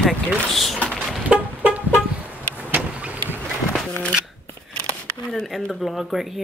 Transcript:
Package. I'm gonna go ahead and end the vlog right here.